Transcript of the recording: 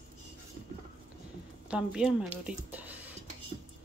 Están bien maduritas.